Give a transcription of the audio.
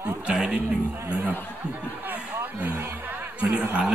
อึดใจนิดหนึ่งนะครับ ช่วงนี้อากาศ